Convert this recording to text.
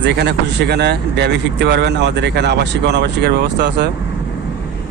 যেখানে খুশি সেখানে ড্রাইভিং শিখতে পারবেন। আমাদের এখানে আবাসিক অনাবাসিকের ব্যবস্থা আছে।